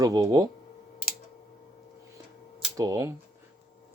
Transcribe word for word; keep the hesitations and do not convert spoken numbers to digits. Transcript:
보고 또.